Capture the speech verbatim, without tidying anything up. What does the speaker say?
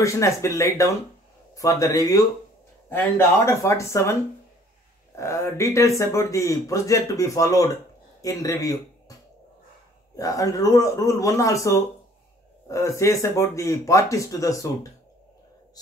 Provision has been laid down for the review, and Order forty-seven uh, details about the procedure to be followed in review. Uh, and rule, rule one also uh, says about the parties to the suit.